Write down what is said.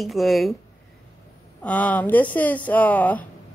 Glue. This is